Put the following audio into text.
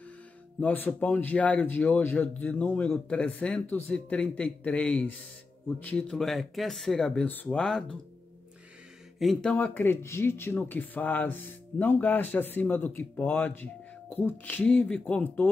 Nosso pão diário de hoje é de número 333. O título é: Quer ser abençoado? Então acredite no que faz, não gaste acima do que pode, cultive com